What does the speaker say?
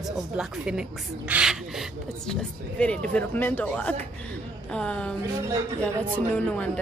Of Black Phoenix. That's just very developmental work. Yeah, that's Nunu and